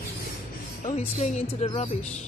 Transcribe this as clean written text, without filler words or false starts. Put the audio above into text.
Oh, he's going into the rubbish.